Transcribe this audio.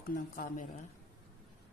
Ng camera.